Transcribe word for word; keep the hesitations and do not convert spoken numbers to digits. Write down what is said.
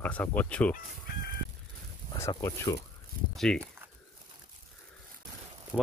아삭고추, 아삭고추, 지.